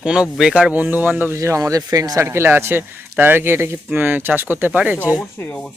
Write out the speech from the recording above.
কোনো বেকার বন্ধু বান্ধব যে আমাদের ফ্রেন্ড সার্কেলে আছে, তারা কি এটা কি চাষ করতে পারে? যে অবশ্যই অবশ্যই।